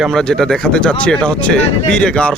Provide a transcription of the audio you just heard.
আমরা যেটা দেখাতে চাচ্ছি এটা হচ্ছে বীরে।